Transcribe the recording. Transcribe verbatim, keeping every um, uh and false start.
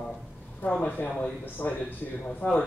Uh, proud my family decided to, my father.